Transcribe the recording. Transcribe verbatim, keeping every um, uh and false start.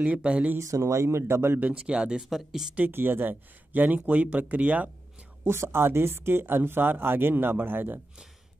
लिए पहले ही सुनवाई में डबल बेंच के आदेश पर स्टे किया जाए, यानी कोई प्रक्रिया उस आदेश के अनुसार आगे ना बढ़ाया जाए।